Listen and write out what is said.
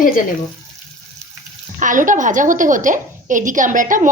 ভেজে নেব। আলুটা ভাজা হতে হতে এদিকে আমরা একটা